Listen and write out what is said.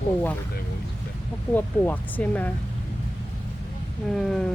ปลวก So they will eat them. เพราะกลัวปลวกใช่ไหมอืม